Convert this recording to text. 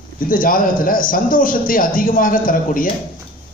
இந்த ஜாதகத்தில் சந்தோஷத்தை அதிகமாக தரக்கூடிய.